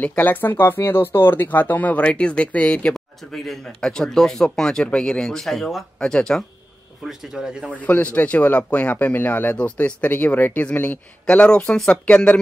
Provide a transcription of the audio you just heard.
Collection काफी है दोस्तों, और दिखाता हूँ मैं, वैरायटीज देखते जाइए। 5 रुपए की रेंज में। अच्छा, 205 रुपए की रेंज फुल size होगा। अच्छा, फुल स्ट्रेच वाला, जितना मर्जी फुल स्ट्रेचेबल आपको यहाँ पे मिलने वाला है दोस्तों। इस तरह की वैरायटीज मिलेंगी, कलर ऑप्शन सबके अंदर।